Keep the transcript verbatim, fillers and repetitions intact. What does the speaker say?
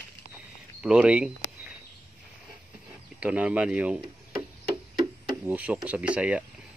Flooring. Ito naman yung gusok sa Bisaya.